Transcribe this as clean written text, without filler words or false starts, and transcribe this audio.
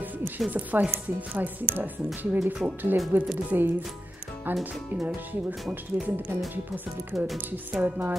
She was a feisty, feisty person. She really fought to live with the disease, and you know, she wanted to be as independent as she possibly could, and she's so admired.